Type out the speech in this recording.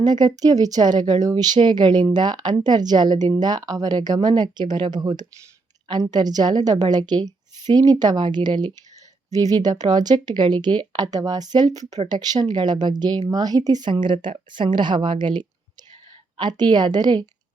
ಅನಗತ್ಯ ವಿಚಾರಗಳು, ವಿಷಯಗಳಿಂದ ಅಂತರ್ಜಾಲದಿಂದ ಅವರ ಗಮನಕ್ಕೆ ಬರಬಹುದು. ಅಂತರ್ಜಾಲದ ಬಳಕೆ ಸೀಮಿತವಾಗಿರಲಿ. ವಿವಿಧ ಪ್ರಾಜೆಕ್ಟ್ಗಳಿಗೆ ಅಥವಾ ಸೆಲ್ಫ್ ಪ್ರೊಟೆಕ್ಷನ್ಗಳ ಬಗ್ಗೆ ಮಾಹಿತಿ ಸಂಗ್ರಹವಾಗಲಿ. ಅತಿಯಾದರೆ.